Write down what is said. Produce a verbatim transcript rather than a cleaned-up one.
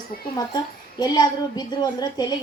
ಮತ್ತು ಎಲ್ಲಾದರೂ ಬಿದ್ದರು ಅಂದ್ರೆ ತಲೆಗೆ.